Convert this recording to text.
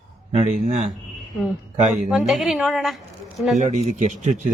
ನೋಡಿ ಇದನ್ನ ಕಾಯಿ ಇದನ್ನ ಒಂದ್ ತೆಗಿರಿ ನೋಡೋಣ. ಇಲ್ಲಿ ನೋಡಿ, ಇದಕ್ಕೆ ಎಷ್ಟು.